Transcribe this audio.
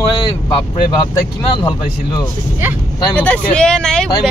মই বাপৰে বাপ, তাইক কিমান ভাল পাইছিলো। তাই।